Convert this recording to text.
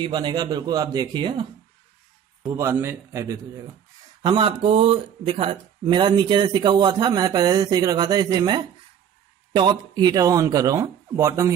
बनेगा बिल्कुल, आप देखिए, वो बाद में एडिट हो जाएगा। हम आपको दिखा, मेरा नीचे से सिका हुआ था, मैंने पहले से सेक रखा था, इसे मैं top heater on कर रहा हूँ, बॉटम।